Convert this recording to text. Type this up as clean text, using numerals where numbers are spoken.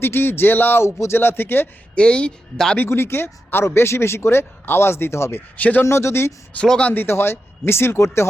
প্রতিটি জেলা উপজেলা থেকে এই দাবিগুলিকে আরও বেশি বেশি করে আওয়াজ দিতে হবে। সেজন্য যদি স্লোগান দিতে হয়, মিছিল করতে হয়।